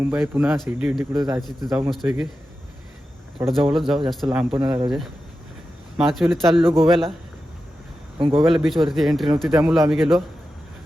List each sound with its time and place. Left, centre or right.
0.0 s speech: centre
1.1 s speech: centre
1.6 s speech: centre
3.4 s speech: centre
4.6 s speech: centre
6.0 s speech: centre
8.4 s speech: centre